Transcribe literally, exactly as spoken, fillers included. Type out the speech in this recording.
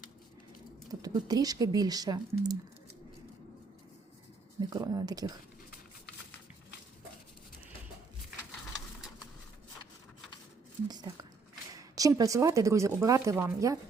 Тобто тут трішки більше мікро, таких. Ось так. Чим працювати, друзі, обирати вам. Я